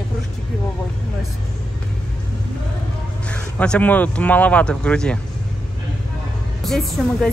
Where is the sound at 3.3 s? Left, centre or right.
Centre.